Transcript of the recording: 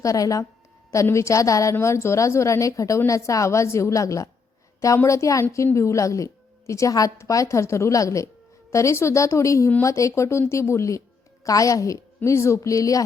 करायला? तन्वीच्या दारांवर जोराजोराने खटवण्याचा आवाज येऊ लागला. त्यामुळे ती आणखीन भिवू लागली. तिचे हातपाय थरथरू लागले. तरीसुद्धा थोडी हिंमत एकवटून ती बोलली, काय आहे? मी झोपलेली आहे.